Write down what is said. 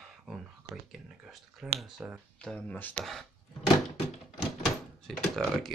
On kaiken näköistä krääsää, tämmöstä. Sitten täälläkin.